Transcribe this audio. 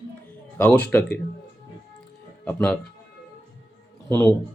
কাগজটাকে আপনার কোনো।